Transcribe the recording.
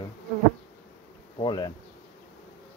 Polen.